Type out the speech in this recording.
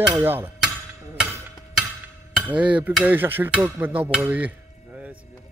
Regarde. Il n'y a plus qu'à aller chercher le coq maintenant pour réveiller. Ouais, c'est bien.